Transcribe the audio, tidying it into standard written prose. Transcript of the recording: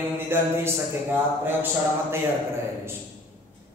નિદાન થઈ શકે કે આ પ્રયોગશાળામાં તૈયાર કરાયેલી છે.